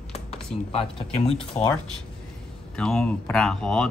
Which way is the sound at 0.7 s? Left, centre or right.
Centre.